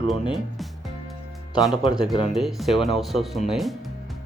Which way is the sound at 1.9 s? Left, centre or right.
Centre.